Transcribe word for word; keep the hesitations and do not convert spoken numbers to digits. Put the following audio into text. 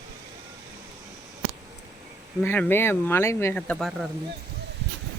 மே மே மலை மேகத்தை பாடுறாருங்க.